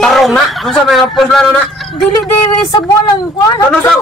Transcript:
Tarong na, unsa may mapuslan na? Dili di sa buwan ang kuan. Ano sa?